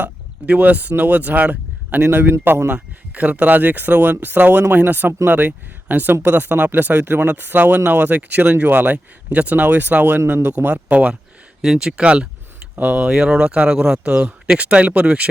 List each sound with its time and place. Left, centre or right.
0.0 s speech: right
2.0 s speech: right
2.7 s speech: right
10.9 s speech: centre